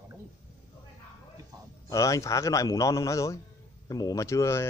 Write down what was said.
Anh phá cái loại mủ non không nói rồi. Cái mủ mà chưa.